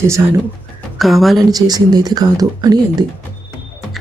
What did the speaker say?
చేశాను, కావాలని చేసిందైతే కాదు అని అంది.